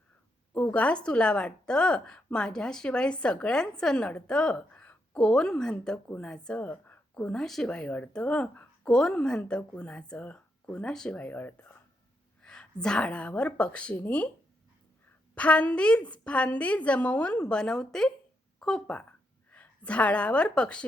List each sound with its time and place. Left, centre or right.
0.5 s speech: centre
12.4 s speech: centre
15.4 s a woman's voice: centre